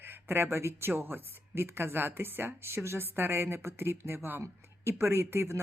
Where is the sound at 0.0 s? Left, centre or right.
Right.